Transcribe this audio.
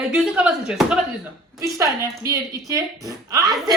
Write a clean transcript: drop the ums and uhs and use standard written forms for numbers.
Gözünü kapat seçiyorsun. Kapat gözünü. 3 tane. 1, 2. Aa.